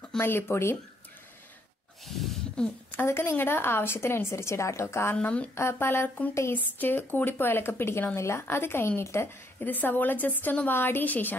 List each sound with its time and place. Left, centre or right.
0.2 s speech: left
2.0 s a sound: centre
3.1 s a woman's voice: left
5.1 s speech: centre
5.5 s a woman's voice: left
9.7 s speech: left